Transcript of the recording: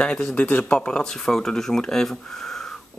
Dit is een paparazzi foto, dus je moet even